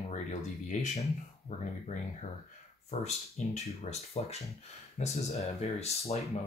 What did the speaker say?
Radial deviation, we're going to be bringing her first into wrist flexion. And this is a very slight motion.